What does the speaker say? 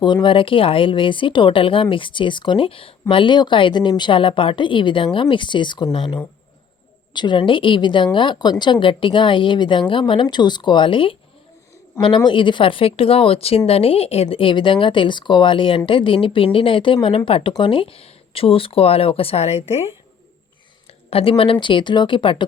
Spoon వరకు oil వేసి టోటల్గా మిక్స్ చేసుకొని మళ్ళీ ఒక 5 నిమిషాల పాటు ఈ విధంగా మిక్స్ చేసుకున్నాను. చూడండి, ఈ విధంగా కొంచెం గట్టిగా అయ్యే విధంగా మనం చూసుకోవాలి. మనము ఇది పర్ఫెక్ట్గా వచ్చిందని ఏ విధంగా తెలుసుకోవాలి అంటే దీన్ని పిండినైతే మనం పట్టుకొని చూసుకోవాలి ఒకసారి అయితే. అది మనం చేతిలోకి.